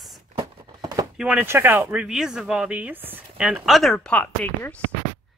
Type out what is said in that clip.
If you want to check out reviews of all these and other Pop figures,